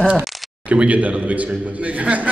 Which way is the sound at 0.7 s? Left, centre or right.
Right.